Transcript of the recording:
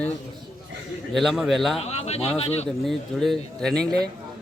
વહેલામાં વહેલા માણસો તેમની જોડે ટ્રેનિંગ લે.